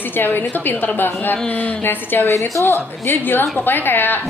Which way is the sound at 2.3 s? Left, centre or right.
Left.